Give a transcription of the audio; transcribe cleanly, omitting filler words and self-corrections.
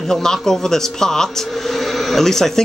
He'll knock over this pot. At least I think.